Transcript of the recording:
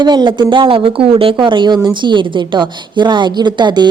വെള്ളത്തിന്റെ അളവ് കൂടെ കുറയോ ഒന്നും ചെയ്യരുത് കേട്ടോ. ഈ റാഗി എടുത്ത് അതേ.